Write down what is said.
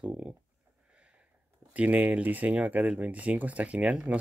Tiene el diseño acá del 25, está genial. No